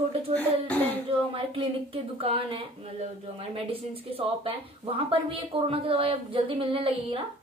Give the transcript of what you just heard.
छोटे छोटे जो हमारे क्लिनिक की दुकान है, मतलब जो हमारे मेडिसिन के शॉप है, वहां पर भी ये कोरोना की दवाई अब जल्दी मिलने लगेगी ना?